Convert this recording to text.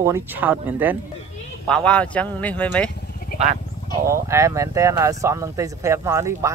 ណ៌នេះឆើតមែនទែនបាទវ៉ាអញ្ចឹងនេះមេមេបាទអូអែមែនទែនឲ្យសមនឹងទេសភាពមកនេះបាទ។